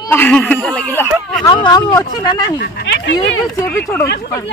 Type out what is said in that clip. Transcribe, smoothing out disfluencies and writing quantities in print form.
ଆଉ ଅଛି ନା ନାହିଁ? ସିଏ ବି ଛଡ଼ଉଛି।